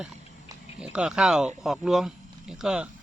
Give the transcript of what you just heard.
นี่ก็ข้าวออกรวงนี่ก็